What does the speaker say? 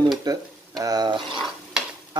ഇട്ട്.